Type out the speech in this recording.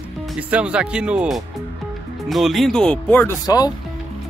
Estamos aqui no lindo pôr do sol.